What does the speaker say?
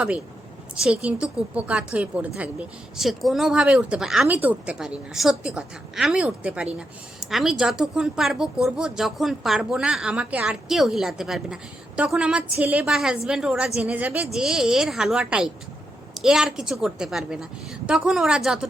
হবে, সে কিন্তু কুপোকাত হয়ে পড়ে থাকবে, সে কোনোভাবে উঠতে পারে। আমি তো উঠতে পারি না, সত্যি কথা, আমি উঠতে পারি না। আমি যতক্ষণ পারবো করব, যখন পারবো না আমাকে আর কেউ হিলাতে পারবে না। তখন আমার ছেলে বা হাজব্যান্ড ওরা জেনে যাবে যে এর হালুয়া টাইট, এ আর কিছু করতে পারবে না। তখন ওরা যত।